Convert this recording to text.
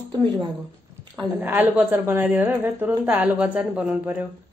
कस्तो मिठो भएको। अनि आलुको अचार बनाइदियो भने फेरि तुरन्त आलुको अचार नि बनाउनु पर्यो।